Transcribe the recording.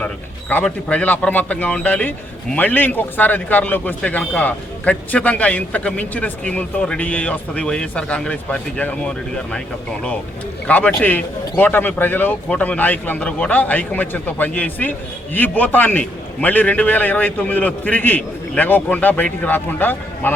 కాబట్టి ప్రజలు అప్రమత్తంగా ఉండాలి. మళ్ళీ ఇంకొకసారి అధికారంలోకి వస్తే కనుక ఖచ్చితంగా ఇంతకు మించిన స్కీములతో రెడీ అయ్యి వస్తుంది వైఎస్ఆర్ కాంగ్రెస్ పార్టీ జగన్మోహన్ రెడ్డి గారి నాయకత్వంలో. కాబట్టి కూటమి ప్రజలు, కూటమి నాయకులందరూ కూడా ఐకమత్యంతో పనిచేసి ఈ భూతాన్ని మళ్ళీ 2029లో తిరిగి లెగవకుండా, బయటికి రాకుండా మన.